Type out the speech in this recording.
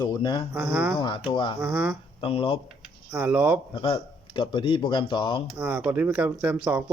0นะ อ่าฮะ เข้าหาตัว อ่าฮะ ต้องลบ ลบ แล้วก็กดไปที่โปรแกรม2 กดที่โปรแกรม2